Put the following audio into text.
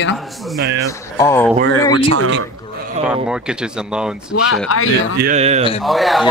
Not yet. Oh, we're talking about mortgages and loans and shit. What are you? Yeah. Oh yeah.